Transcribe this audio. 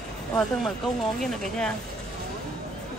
Hòa thượng bằng câu ngon kia này cả nhà.